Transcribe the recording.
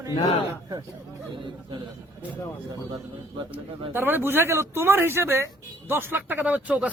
তার মানে বোঝা গেল তোমার হিসেবে 10 লাখ টাকা দামের চোখ আছে।